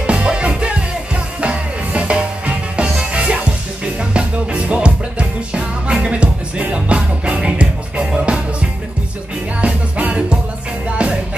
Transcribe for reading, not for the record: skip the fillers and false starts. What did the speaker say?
Porque ustedes les canten. Si a vos te estoy cantando, busco prender tu llama, que me tomes de la mano, caminemos poco a poco, sin prejuicios ni caretas, vale por la senda recta.